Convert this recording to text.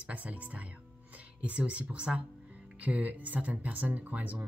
Se passe à l'extérieur. Et c'est aussi pour ça que certaines personnes, quand elles ont